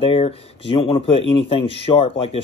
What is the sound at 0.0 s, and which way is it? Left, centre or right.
Speech, centre.